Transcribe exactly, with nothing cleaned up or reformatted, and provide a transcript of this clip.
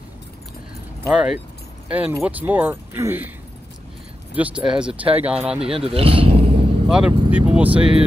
All right, and what's more, just as a tag on on the end of this, a lot of people will say